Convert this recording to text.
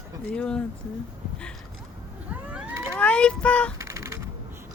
이거 아, 이뻐.